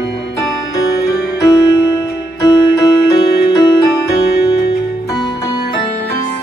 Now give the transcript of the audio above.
(no speech)